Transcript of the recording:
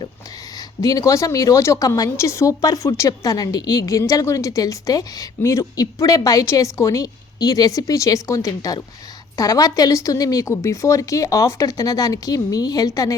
దీనికోసం ఈరోజు ఒక మంచి సూపర్ ఫుడ్ చెప్తానండి. ఈ గింజల గురించి తెలిస్తే మీరు ఇప్పుడే బై చేసుకొని ఈ రెసిపీ చేసుకొని తింటారు. తర్వాత తెలుస్తుంది మీకు బిఫోర్కి ఆఫ్టర్ తినదానికి మీ హెల్త్ అనేది.